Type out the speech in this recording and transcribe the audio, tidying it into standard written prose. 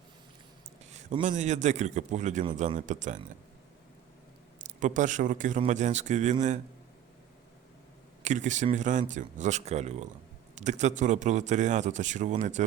У мене є декілька поглядів на дане питання. По-перше, в роки громадянської війни кількість емігрантів зашкалювала. Диктатура пролетаріату та червоний терор.